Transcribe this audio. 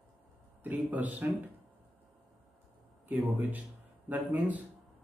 3% KOH. That means